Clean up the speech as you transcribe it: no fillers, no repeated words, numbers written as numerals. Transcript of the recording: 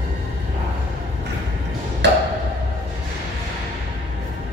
(no speech)